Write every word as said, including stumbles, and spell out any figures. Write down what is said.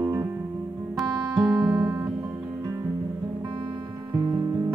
(no speech)